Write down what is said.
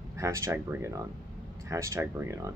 Hashtag bring it on. Hashtag bring it on.